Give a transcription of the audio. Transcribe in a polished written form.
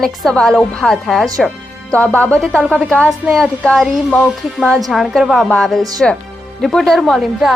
અનેક સવાલો ઊભા થયા છે. તો આ બાબતે તાલુકા વિકાસને અધિકારી મૌખિકમાં જાણ કરવામાં આવેલ છે. રિપોર્ટર મોલિમ વ્યાસ.